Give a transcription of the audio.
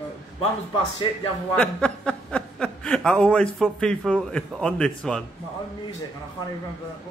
One was Bus Shit, the other one. I always put people on this one. My own music, and I can't even remember.